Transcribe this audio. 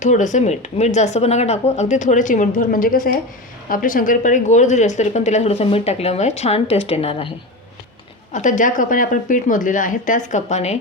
थोडंसं मीठ. मीठ जास्त पण नका टाकू, अगदी थोडं चिमूटभर. म्हणजे कसं आहे, आपली शंकरपाळी गोड जरी असली तरी पण त्याला थोडंसं मीठ टाकल्यामुळे छान टेस्ट येणार आहे. आता ज्या कपाने आपण पीठ मोजलेलं आहे त्याच कपाने.